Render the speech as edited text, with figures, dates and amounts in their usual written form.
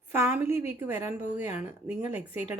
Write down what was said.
Family week വരാൻ പോവുകയാണ്. നിങ്ങൾ എക്സൈറ്റഡ്?